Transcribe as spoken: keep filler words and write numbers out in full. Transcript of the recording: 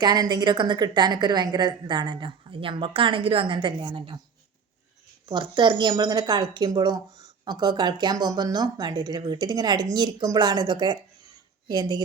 എന്തെങ്കിലുമൊക്കെ ഒന്ന് കിട്ടാനൊക്കെ ഒരു ഭയങ്കര ഇതാണല്ലോ. അത് ഞമ്മക്കാണെങ്കിലും അങ്ങനെ തന്നെയാണല്ലോ. പുറത്തിറങ്ങി നമ്മളിങ്ങനെ കളിക്കുമ്പോഴും ഒക്കെ കളിക്കാൻ പോകുമ്പോൾ ഒന്നും വേണ്ടി വരില്ല. വീട്ടിലിങ്ങനെ അടങ്ങിയിരിക്കുമ്പോഴാണ് ഇതൊക്കെ എന്തെങ്കിലും.